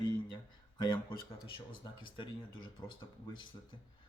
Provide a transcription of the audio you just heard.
А я вам хочу сказати, що ознаки старіння дуже просто вичислити.